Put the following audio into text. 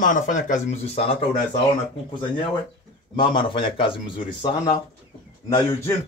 Anafanya kazi mzuri sana, hata unaweza ona kuku zenyewe. Mama anafanya kazi mzuri sana na Eugene.